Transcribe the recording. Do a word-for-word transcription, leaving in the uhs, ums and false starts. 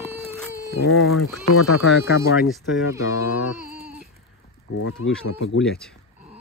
Ой, кто такая кабанистая, да. Вот, вышла погулять.